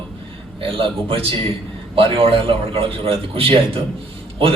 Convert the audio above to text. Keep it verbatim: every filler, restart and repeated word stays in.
ಎಲ್ಲ ಗುಬ್ಬಚ್ಚಿ ಪಾರಿವಾಳ ಎಲ್ಲ ಹೊಡ್ಕೊಳಕ್ಕೆ ಶುರು ಆಯಿತು. ಖುಷಿ ಆಯಿತು. ಹೋದೆ.